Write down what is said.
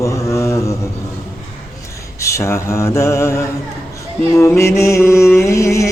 শাহাদাত মুমিনের।